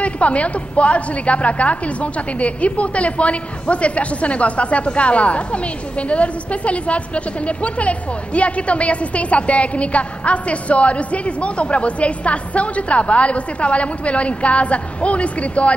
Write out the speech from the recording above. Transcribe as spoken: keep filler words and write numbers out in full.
Equipamento, pode ligar pra cá que eles vão te atender. E por telefone você fecha o seu negócio, tá certo, Carla? Exatamente, os vendedores especializados para te atender por telefone. E aqui também assistência técnica, acessórios, e eles montam pra você a estação de trabalho. Você trabalha muito melhor em casa ou no escritório.